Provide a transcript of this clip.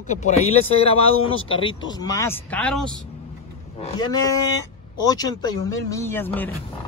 Que por ahí les he grabado unos carritos más caros. Tiene 81,000 millas, miren.